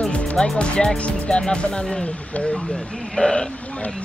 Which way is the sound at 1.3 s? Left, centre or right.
Left.